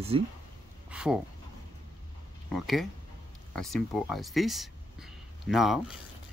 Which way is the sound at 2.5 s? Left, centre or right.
Centre.